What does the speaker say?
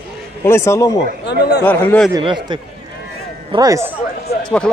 والله يسهل الأمور، الله يرحم الوالدين، الله يخطيكم. الرئيس تبارك الله.